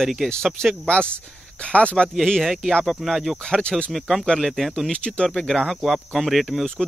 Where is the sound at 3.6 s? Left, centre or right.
Left.